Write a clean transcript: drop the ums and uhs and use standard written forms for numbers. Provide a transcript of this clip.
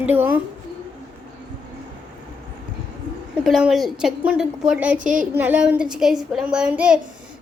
இப்போ நம்ம செக் பண்ணுறதுக்கு போட்டாச்சு. இப்போ நல்லா வந்துருச்சு கைஸ். இப்போ நம்ம வந்து.